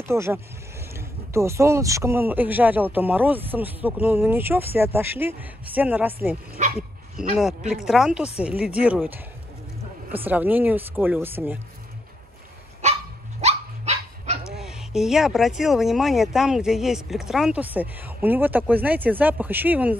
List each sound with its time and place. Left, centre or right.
0.0 s speech: centre
7.3 s speech: centre
10.2 s speech: centre
13.4 s dog: right
14.5 s speech: centre